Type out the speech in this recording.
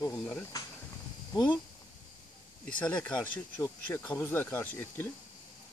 Tohumları. Bu ishale karşı çok kabızlığa karşı etkili.